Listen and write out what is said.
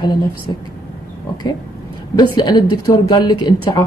على نفسك، okay؟ بس لأن الدكتور قال لك أنت.